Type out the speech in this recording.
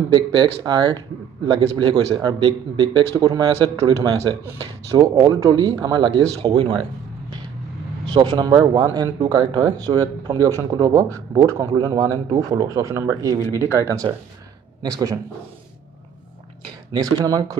Backpacks are luggage বুলিহে কৈছে আৰু বেকপেক্সটো ক'ত সোমাই আছে? ট্ৰলিত সোমাই আছে। চ' অল ট্ৰলি আমাৰ লাগেজ হ'বই নোৱাৰে। So option number 1 and 2 correct হয়। চ' ইয়াত from the option কোনটো হ'ব? Both conclusion 1 and 2 follow. So option number A will be the correct answer. Next question. Next question আমাক।